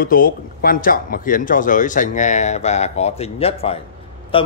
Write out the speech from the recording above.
Yếu tố quan trọng mà khiến cho giới sành nghề và có tính nhất phải tâm.